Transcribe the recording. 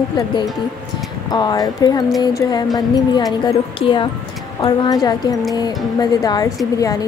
भूख लग गई थी और फिर हमने जो है मदनी बिरयानी का रुख किया और वहाँ जाके हमने मज़ेदार सी बिरयानी।